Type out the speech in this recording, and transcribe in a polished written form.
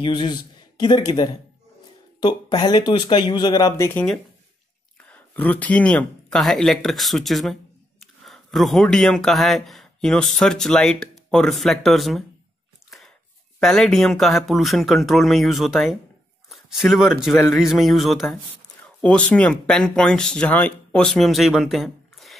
Uses किधर किधर है? तो पहले तो इसका यूज अगर आप देखेंगे, रुथीनियम का है इलेक्ट्रिक स्विचेस में, रोहोडियम का है सर्च लाइट और रिफ्लेक्टर्स में, पैलेडियम का है पोल्यूशन कंट्रोल में यूज होता है, सिल्वर ज्वेलरीज में यूज होता है, osmium pen points जहां ओस्मियम से ही बनते हैं।